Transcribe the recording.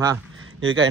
Ha. Như cây.